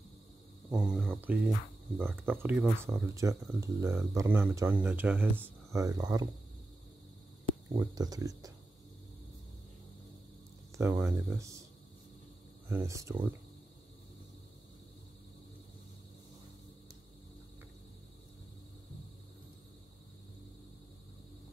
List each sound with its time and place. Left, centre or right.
0.7 s speech: centre
7.7 s speech: centre
10.8 s speech: centre
12.6 s speech: centre